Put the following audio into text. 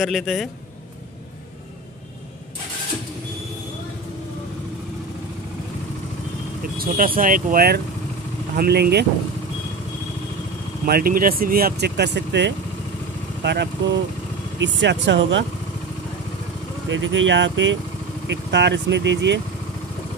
कर लेते हैं। एक छोटा सा एक वायर हम लेंगे, मल्टीमीटर से भी आप चेक कर सकते हैं, पर आपको इससे अच्छा होगा। तो देखिए यहाँ पे एक तार इसमें दीजिए।